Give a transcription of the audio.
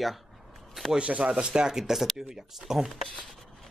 Pois ja saatais tääkin tästä tyhjäksi. Oho.